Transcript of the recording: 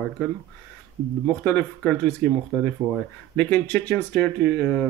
कर लूँ। मुख्तलिफ कंट्रीज़ की मुख्तलिफ वो है, लेकिन चेचन स्टेट।